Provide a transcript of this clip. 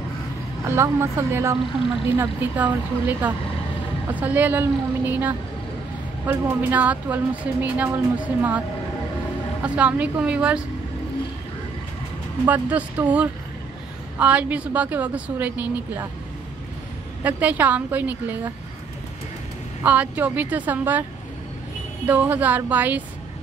अल्लाहुम्मा सल्ली अला मुहम्मदिन अब्दिका व रसूलिका व सल्ली अलल मोमिनीना वल मोमिनात वल मुस्लिमीना वल मुस्लिमात। अस्सलाम वालेकुम व्यूअर्स। बदस्तूर आज भी सुबह के वक्त सूरज नहीं निकला, लगता है शाम को ही निकलेगा। आज 24 दिसंबर 2022।